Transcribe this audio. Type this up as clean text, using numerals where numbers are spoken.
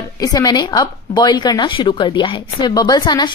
इसे मैंने अब बॉईल करना शुरू कर दिया है। इसमें बबल्स आना।